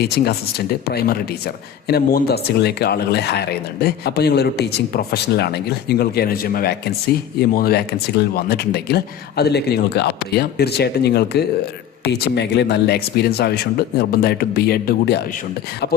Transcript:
Teaching assistant, primary teacher, ഇങ്ങനെ മൂന്ന് തസ്തികകളിലേക്ക് ആളുകളെ ഹയർ ചെയ്യുന്നുണ്ട്. അപ്പോൾ നിങ്ങളൊരു ടീച്ചിങ് പ്രൊഫഷണൽ ആണെങ്കിൽ നിങ്ങൾക്ക് അനുയോജ്യമായ വാക്കൻസി ഈ മൂന്ന് വാക്കൻസികളിൽ വന്നിട്ടുണ്ടെങ്കിൽ അതിലേക്ക് നിങ്ങൾക്ക് അപ്ലൈ ചെയ്യാം. തീർച്ചയായിട്ടും നിങ്ങൾക്ക് ടീച്ചിങ് മേഖലയിൽ നല്ല എക്സ്പീരിയൻസ് ആവശ്യമുണ്ട്. നിർബന്ധമായിട്ടും BEd കൂടി ആവശ്യമുണ്ട്. അപ്പോൾ